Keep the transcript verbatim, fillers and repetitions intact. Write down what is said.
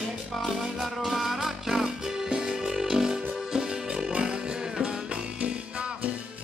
Pa' bailar guaracha, guarachera linda.